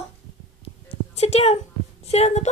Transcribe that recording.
Sit down. Sit on the